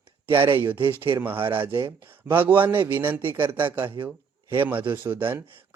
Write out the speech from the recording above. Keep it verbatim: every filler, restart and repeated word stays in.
ત્યારે યુધિષ્ઠિર મહારાજે ભગવાનને વિનંતી કરતા કહ્યું, હે મધુસૂદન!